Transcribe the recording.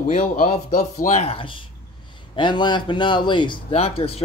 Wheel of the Flash. And last but not least, Doctor Strange.